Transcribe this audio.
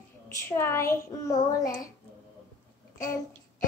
Try mole. And.